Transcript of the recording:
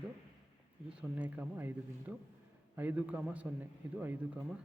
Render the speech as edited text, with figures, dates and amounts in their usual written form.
ಇದು 0, 5 ಬಿಂದು, 5, 0, ಇದು 5.